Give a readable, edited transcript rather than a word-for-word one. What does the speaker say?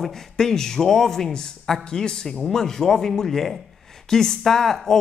Tem jovens aqui, Senhor, uma jovem mulher que está, ó